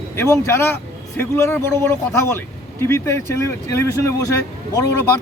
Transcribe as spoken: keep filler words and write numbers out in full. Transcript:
এবং যারা সেকুলারের বড় বড় কথা বলে, টিভিতে টেলিভিশনে বসে বড় বড় বার্তা।